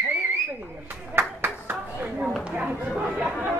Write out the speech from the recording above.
Heel beheerst.